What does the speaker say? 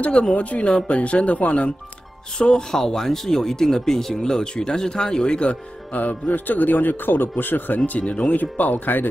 这个模具呢，本身的话呢，说好玩是有一定的变形乐趣，但是它有一个不是这个地方就扣的不是很紧的，容易去爆开的。